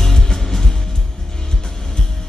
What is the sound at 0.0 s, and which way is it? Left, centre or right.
Music, centre.